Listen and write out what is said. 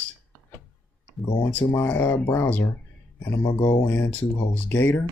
Go into my browser, and I'm gonna go into HostGator.